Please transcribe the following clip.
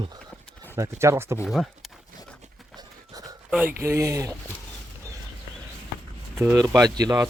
नाही तर 4 वाजता बघू. हा, ऐक, तर बाजीला.